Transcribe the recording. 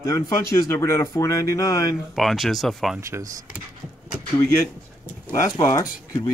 Devin Funchess, numbered out of 499. Bunches of Funches. Could we get, last box, could we